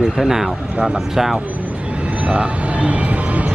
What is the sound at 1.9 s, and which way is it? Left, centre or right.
Vehicle, right.